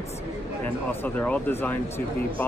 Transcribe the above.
And also they're all designed to be